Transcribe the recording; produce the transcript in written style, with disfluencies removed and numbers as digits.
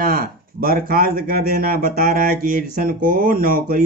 बर्खास्त कर देना। बता रहा है कि एडिसन को नौकरी।